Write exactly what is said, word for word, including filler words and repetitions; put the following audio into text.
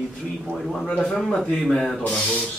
Three point one Red F M اتے میں تہاڈا ہوسٹ۔